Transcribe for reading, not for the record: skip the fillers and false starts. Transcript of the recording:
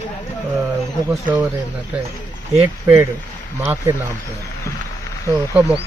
ఇంకొక స్లోగన్ ఏంటంటే ఏక్ పేడ్ మాకే నామ్ పేడ్. సో ఒక మొక్క.